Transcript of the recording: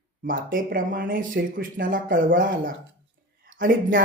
मातेप्रमाणे श्रीकृष्णाला कळवळा आला आणि.